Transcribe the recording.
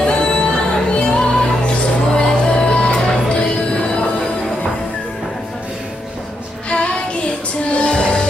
I'm yours forever I do. I get to.